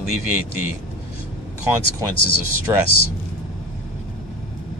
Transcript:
Alleviate the consequences of stress.